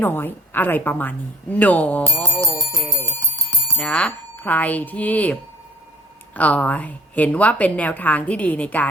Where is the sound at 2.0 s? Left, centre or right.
Right.